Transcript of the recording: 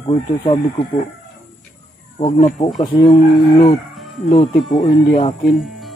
Ito sabi ko po, wag na po kasi yung lote po hindi akin.